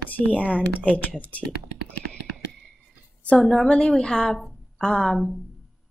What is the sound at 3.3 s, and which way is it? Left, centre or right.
A woman's voice, centre.